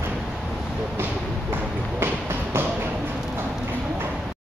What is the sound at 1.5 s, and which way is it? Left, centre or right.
Run, right.